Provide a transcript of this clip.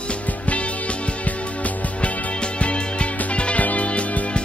(no speech)